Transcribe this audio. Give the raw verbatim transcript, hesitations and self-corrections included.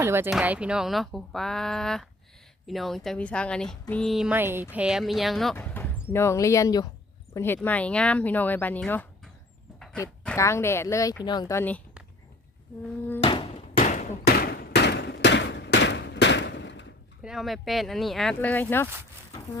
หรือว่าจังไดพี่น้องเนาะโอ้ป้า พี่น้องจากพี่ช้างอันนี้มีไม้แถมอีหยังเนาะพี่น้องเรียนอยู่เพิ่นเฮ็ดไม้งามพี่น้องไอ้บัดนี้เนาะ เฮ็ดกลางแดดเลยพี่น้องตอนนี้ อืม โอ้ เพิ่นเอาไม้แป้นอันนี้อาร์ตเลยเนาะ อื